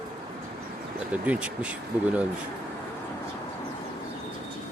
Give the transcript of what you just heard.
Ya da dün çıkmış, bugün ölmüş.